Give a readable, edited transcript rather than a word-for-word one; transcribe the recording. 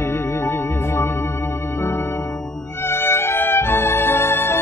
(no speech)